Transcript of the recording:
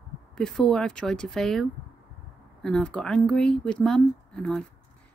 Before I've tried to fail and I've got angry with Mum and I've